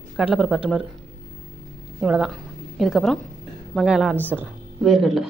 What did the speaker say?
கடலைப்பருப்பு 1/2 டம்ளர். இவ்வளோ தான். இதுக்கப்புறம் வெங்காயம்லாம் அரைஞ்சி சொல்கிறேன். வேர்க்கடலை.